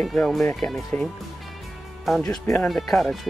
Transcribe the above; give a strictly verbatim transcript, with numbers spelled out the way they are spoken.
Think they'll make anything. And just behind the carrots